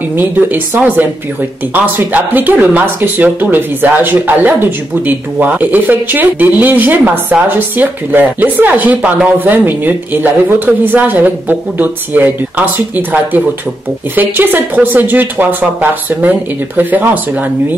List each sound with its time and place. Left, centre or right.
0.2 s speech: right